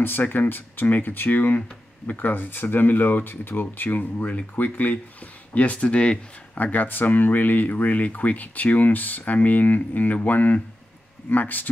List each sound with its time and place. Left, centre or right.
0.0 s speech: left
6.5 s speech: left